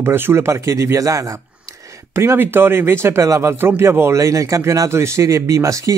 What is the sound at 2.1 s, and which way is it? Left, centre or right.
Speech, right.